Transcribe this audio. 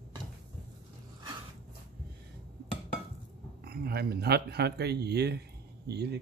Hay mình hết cái dĩa.